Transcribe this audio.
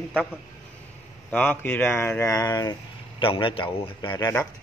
Tóc đó, khi ra trồng ra chậu hoặc là ra đất.